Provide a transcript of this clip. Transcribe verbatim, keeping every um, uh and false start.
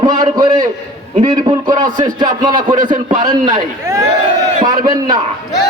ব্যবহার করে নির্মূল করার চেষ্টা আপনারা করেছেন, পারেন নাই, পারবেন না।